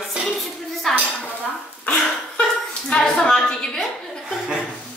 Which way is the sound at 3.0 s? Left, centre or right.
Centre.